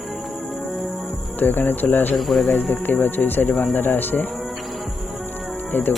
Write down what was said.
তো এখানে চলে আসার পরে গাইস দেখতেই পাচ্ছ এই সাইডে বান্দাটা আসে। এই তো।